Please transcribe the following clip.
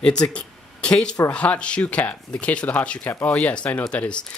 It's a case for a hot shoe cap. The case for the hot shoe cap. Oh yes, I know what that is.